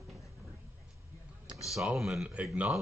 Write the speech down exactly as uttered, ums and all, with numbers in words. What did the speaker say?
Solomon acknowledged.